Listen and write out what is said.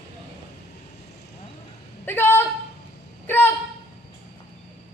Tegak. Gerak.